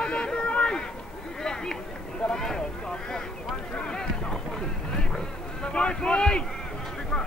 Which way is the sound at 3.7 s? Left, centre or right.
Centre.